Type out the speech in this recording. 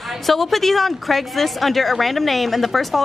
So we'll put these on Craigslist under a random name, and the first follower